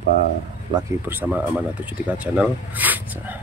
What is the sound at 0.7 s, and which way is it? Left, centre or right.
Speech, centre.